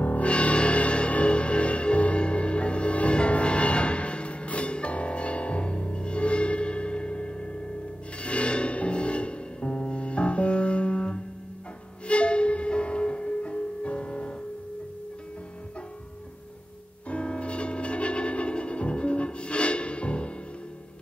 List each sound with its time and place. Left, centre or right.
0.0 s music: left
17.1 s music: left